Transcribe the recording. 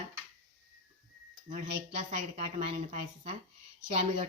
ನೋಡಿ, high class ಆಗಿದೆ ಕಾಟು ಮಾವಿನ ಪಾಯಸ ಸಹ. ಶಾಮಿಗೆ.